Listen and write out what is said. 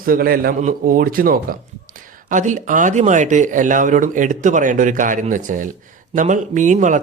വസ്തുക്കളെല്ലാം ഒന്ന് ഓടിച്ചു നോക്കാം. അതിൽ ആദ്യമായിട്ട് എല്ലാവരോടും എടുത്തു പറയേണ്ട ഒരു കാര്യം എന്ന് വെച്ചാൽ, നമ്മൾ മീൻ